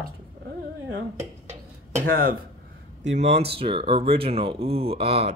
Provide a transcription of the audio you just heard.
You know. We have the Monster Original Ooh Ah.